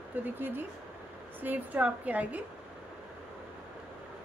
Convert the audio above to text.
तो देखिए जी, स्लीव्स जो आपकी आएगी।